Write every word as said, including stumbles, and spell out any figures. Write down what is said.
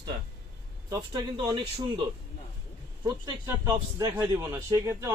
টপসটা কিন্তু অনেক সুন্দর, প্রত্যেকটা টপস দেখাই দিব না, সেক্ষেত্রে।